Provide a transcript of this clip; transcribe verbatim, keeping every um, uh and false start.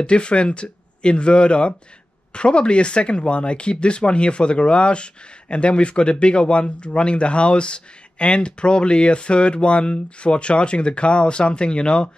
Different inverter, probably a second one. I keep this one here for the garage, and then we've got a bigger one running the house, and probably a third one for charging the car or something, you know.